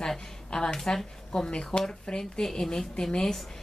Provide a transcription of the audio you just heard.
avanzar con mejor frente en este mes.